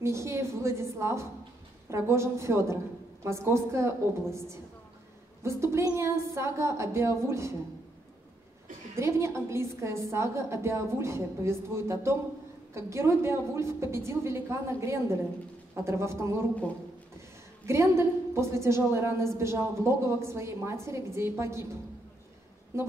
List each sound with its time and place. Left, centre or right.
0.0 s a woman's voice: right
8.9 s a woman's voice: right
17.6 s a woman's voice: right